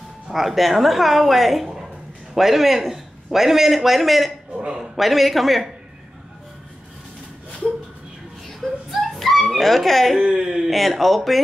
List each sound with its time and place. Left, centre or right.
0.3 s a man's voice: centre
8.5 s dog: centre
10.2 s speech: centre
10.7 s a man's voice: centre